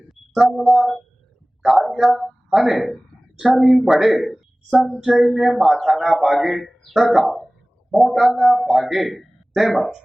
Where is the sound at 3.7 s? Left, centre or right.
Centre.